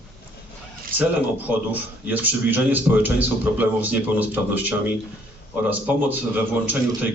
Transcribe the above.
Celem obchodów jest przybliżenie społeczeństwu problemów z niepełnosprawnościami oraz pomoc we włączeniu tej